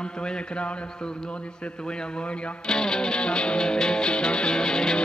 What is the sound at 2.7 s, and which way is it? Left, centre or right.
Music, centre.